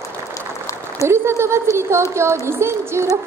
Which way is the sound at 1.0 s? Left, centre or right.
Right.